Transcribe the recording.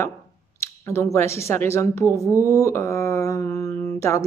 Donc voilà, si ça résonne pour vous,